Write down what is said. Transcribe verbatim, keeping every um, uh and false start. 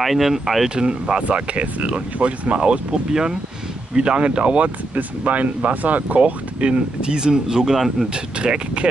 Einen alten Wasserkessel und ich wollte jetzt mal ausprobieren, wie lange dauert es, bis mein Wasser kocht in diesem sogenannten Treckkessel.